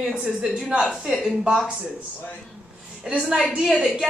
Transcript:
That do not fit in boxes. It is an idea that gets